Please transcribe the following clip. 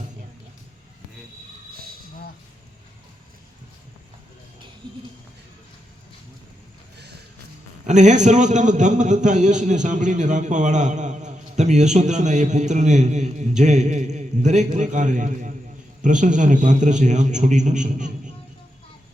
અને હે સર્વોત્તમ ધમ્મ તથા યશને સાંભળીને રાખવા વાળા, તમે યશોધરાના એ પુત્રને જે દરેક પ્રકારે પ્રશંસાને પાત્ર છે, આમ છોડી ન શકો.